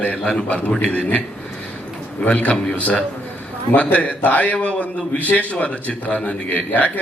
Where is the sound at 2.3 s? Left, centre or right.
Left.